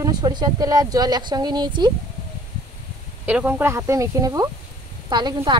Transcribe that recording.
সরিষার তেল আর জল একসঙ্গে নিয়েছি, এরকম করে হাতে মেখে নেব, তাহলে কিন্তু।